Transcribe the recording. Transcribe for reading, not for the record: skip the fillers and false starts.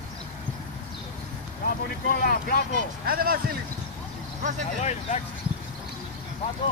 Μπράβο Νικόλα, μπράβο. Άντε Βασίλη. Πρόσεχε. Καλό είναι, εντάξει. Πάτω.